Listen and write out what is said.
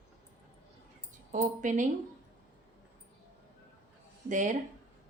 Opening their.